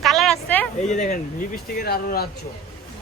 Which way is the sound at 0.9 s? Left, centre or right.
Left.